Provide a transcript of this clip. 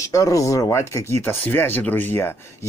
Разрывать какие-то связи, друзья.